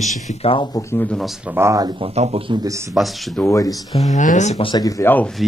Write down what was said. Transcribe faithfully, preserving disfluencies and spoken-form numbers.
Desmistificar um pouquinho do nosso trabalho, contar um pouquinho desses bastidores, que você consegue ver ao vivo.